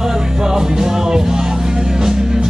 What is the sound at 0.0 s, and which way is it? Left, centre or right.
Music, centre.